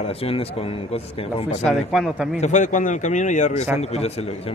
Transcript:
Comparaciones con cosas que me fueron La fuiste pasando. adecuando también. Se fue adecuando en el camino y ya regresando, pues ya se